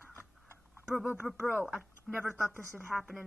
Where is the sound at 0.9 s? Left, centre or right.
Left.